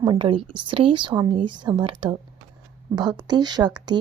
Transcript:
मंडळी, श्री स्वामी समर्थ. भक्ती, शक्ती.